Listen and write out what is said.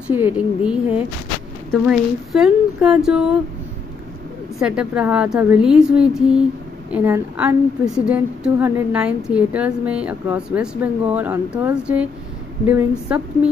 अच्छी रेटिंग दी है। तो वहीं फिल्म का जो सेटअप रहा था, रिलीज़ हुई थी in an unprecedented 209 theatres में across West Bengal on Thursday during Saptami.